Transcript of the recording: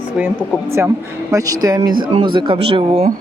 Своїм покупцям. Бачите, музика вживу.